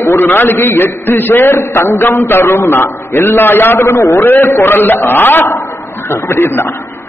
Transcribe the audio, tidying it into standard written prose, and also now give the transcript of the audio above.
ஒரு நாளைக்கு 8 சேர் தங்கம் தரும்னா எல்லா யாதவனும் ஒரே குரல்ல ஆ அப்படின்னா.